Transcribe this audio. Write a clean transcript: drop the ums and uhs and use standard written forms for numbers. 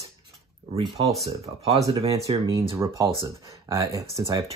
Repulsive. A positive answer means repulsive. Since I have